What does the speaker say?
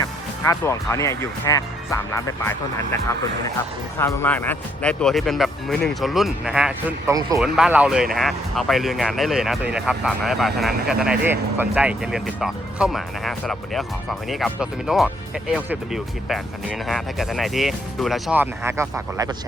ค่าตัวของเขาเนี่ยอยู่แค่ 3 ล้านปลายๆเท่านั้นนะครับตัวนี้นะครับคุ้มค่ามากๆนะได้ตัวที่เป็นแบบมือหนึ่งชนรุ่นนะฮะซึ่งตรงศูนย์บ้านเราเลยนะฮะเอาไปลุยงานได้เลยนะตัวนี้นะครับ3ล้านปลายๆเท่านั้นถ้าเกิดท่านใดที่สนใจอย่าลืมติดต่อเข้ามานะฮะสำหรับวันนี้ขอฝากไว้นี้กับตัวซูมิโน่ HA60W 8คันนี้นะฮะถ้าเกิดท่านใดที่ดูแล้วชอบนะฮะก็ฝากกดไลค์กดแชร์